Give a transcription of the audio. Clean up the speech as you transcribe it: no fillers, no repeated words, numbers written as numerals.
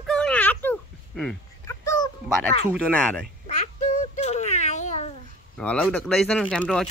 បាត់អាឈូទៅណាដែរ? បាទូទៅណាឥឡូវដឹកដីសិនចាំរក។